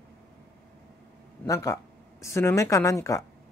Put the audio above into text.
なんか、スルメか何か。